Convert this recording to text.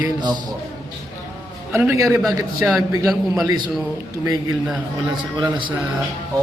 Opo. Ano nangyari? Bakit siya biglang umalis o tumigil na? Wala na sa.